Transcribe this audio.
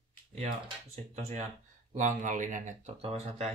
Ja sitten tosiaan langallinen, että tämä.